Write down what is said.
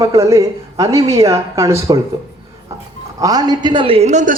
ಮಕ್ಕಳಲ್ಲಿ ಅನಿಮಿಯಾ ಕಾಣಿಸ್ಕೊಳ್ತು. ಆ ನಿಟ್ಟಿನಲ್ಲಿ ಇನ್ನೊಂದು.